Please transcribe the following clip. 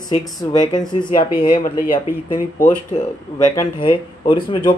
6 vacancies यहाँ पे है, मतलब यहाँ पे इतनी पोस्ट वैकेंट है। और इसमें जॉब।